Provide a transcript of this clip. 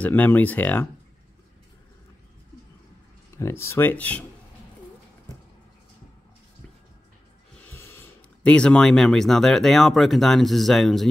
Memories here. And it's switch. These are my memories. Now they are broken down into zones, and